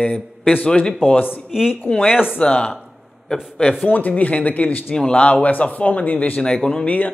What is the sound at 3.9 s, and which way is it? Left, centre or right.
Speech, left.